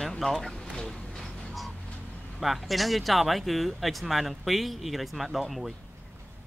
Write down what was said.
នឹងដក1បាទពេលហ្នឹងយើងចប់ហើយគឺ x ស្មើនឹង2 y ស្មើដក1។